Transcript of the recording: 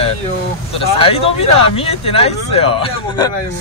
それサイドミラー見えてないっすよ。